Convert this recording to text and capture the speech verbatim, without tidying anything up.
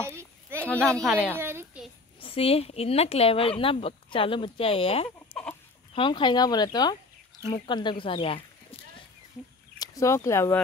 हम हम खा रहे हैं। सी इतना क्लेवर, इतना चालू बच्चा है ये। हम खाएगा बोले तो मुख के अंदर घुसा दिया। So clever.